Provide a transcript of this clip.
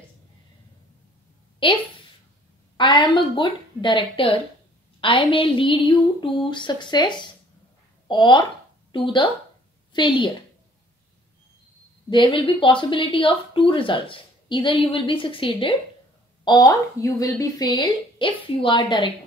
If I am a good director, I may lead you to success or to the failure. There will be possibility of two results. Either you will be succeeded or you will be failed if you are